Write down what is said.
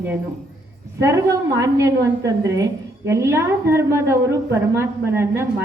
ಸರ್ವಮಾನ್ಯನು ಅಂತಂದರೆ ಎಲ್ಲ ಧರ್ಮದವರು ಪರಮಾತ್ಮನನ್ನ.